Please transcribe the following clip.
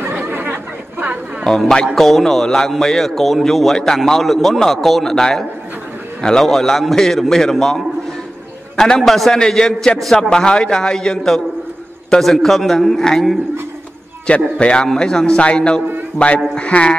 អូ បាច់កូនឡើងមេកូនយូរហើយ តាំងមកលើកមុនកូនអដែល ឥឡូវឲ្យឡើងមេរមាសរមង។ អាហ្នឹងបើសិនជាយើង70បើហើយ ទៅហើយយើងទៅសង្ឃឹមហ្នឹង អញ75អីសង្ស័យនៅបែប